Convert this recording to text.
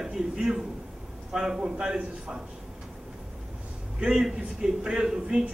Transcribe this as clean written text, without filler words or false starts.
Aqui vivo para contar esses fatos. Creio que fiquei preso 20.